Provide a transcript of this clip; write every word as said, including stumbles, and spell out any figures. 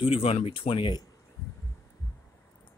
Deuteronomy twenty-eight.